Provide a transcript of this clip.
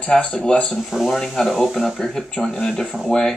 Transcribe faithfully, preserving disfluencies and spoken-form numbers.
Fantastic lesson for learning how to open up your hip joint in a different way.